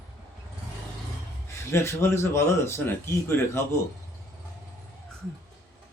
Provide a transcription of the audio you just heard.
ব্যবসা বাণিজ্য ভালো যাচ্ছে না, কি করে খাবো?